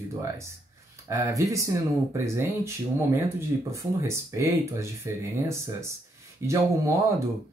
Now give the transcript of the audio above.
Individuais. Vive-se no presente um momento de profundo respeito às diferenças e, de algum modo,